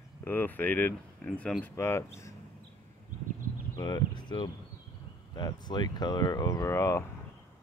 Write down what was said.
A little faded in some spots, but still that slate color overall.